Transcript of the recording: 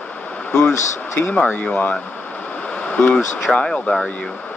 Whose team are you on? Whose child are you?